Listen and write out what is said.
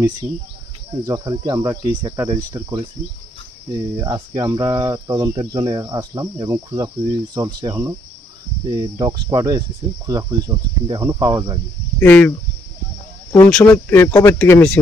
Missing. যথারীতি আমরা case একটা রেজিস্টার করেছি। আজকে আমরা তদন্তের জন্য আসলাম এবং খোঁজাখুঁজি চলছে এখনও। ডগ স্কোয়াডও এসেছে, খোঁজাখুঁজি চলছে, কিন্তু এখনও পাওয়া যায়নি। এই কোন সময়, কবে থেকে মিসিং?